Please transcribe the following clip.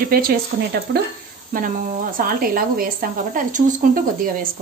Prepare చేసుకునేటప్పుడు మనము salt ఎలాగో వేస్తాం కాబట్టి అది చూసుకుంటూ కొద్దిగా వేసుకోవాలి.